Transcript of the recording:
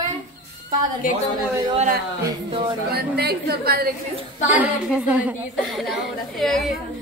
Padre, qué conmovedora historia. Contexto, Padre Cristo. Padre Cristo bendito, la obra se llama.